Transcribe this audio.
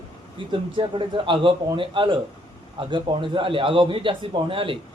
की तुमच्याकडे जर आगाऊ पाहुणे आलं, आगाऊ पाहुणे जर आले, आगाऊ म्हणजे जास्ती पाहुणे आले.